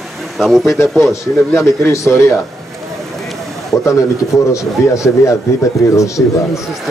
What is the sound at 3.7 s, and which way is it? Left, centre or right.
Speech, left.